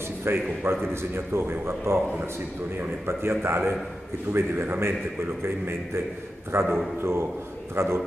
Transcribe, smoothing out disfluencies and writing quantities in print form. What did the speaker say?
Si crei con qualche disegnatore un rapporto, una sintonia, un'empatia tale che tu vedi veramente quello che hai in mente tradotto.